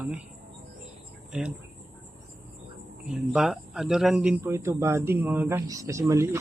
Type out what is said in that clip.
Ayan. Ayan, ba, ano rin din po ito, budding mga guys, kasi maliit.